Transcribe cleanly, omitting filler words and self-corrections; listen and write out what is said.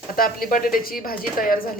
आता आपली बटाट्याची भाजी तयार झाली.